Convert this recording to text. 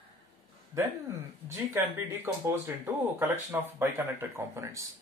Then G can be decomposed into a collection of biconnected components.